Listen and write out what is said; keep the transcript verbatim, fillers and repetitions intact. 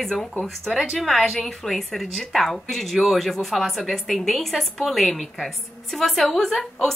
Consultora de imagem e influencer digital. No vídeo de hoje eu vou falar sobre as tendências polêmicas. Se você usa ou